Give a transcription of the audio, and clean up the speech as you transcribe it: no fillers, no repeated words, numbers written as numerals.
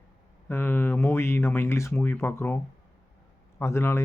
Movie நம்ம English movie பார்க்குறோம். அதனால.